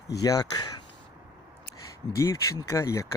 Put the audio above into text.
Як дівчинка, яка